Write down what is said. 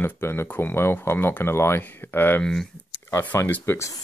Of Bernard Cornwell, I'm not going to lie. I find his books